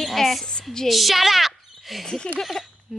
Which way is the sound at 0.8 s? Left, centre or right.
Centre.